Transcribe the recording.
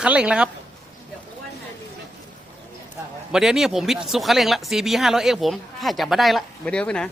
คันเร่งแล้วครับ บัดเดี๋ยวนี้ผมบิดสุดคันเร่งละ CB 500X ผมถ้าจะมาได้ละบัดเดี๋ยวไปนะ